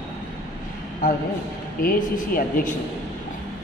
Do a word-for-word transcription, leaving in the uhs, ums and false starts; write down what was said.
ಆದರೆ A I C C ಅಧ್ಯಕ್ಷರು.